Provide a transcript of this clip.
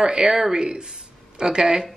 Aries, okay?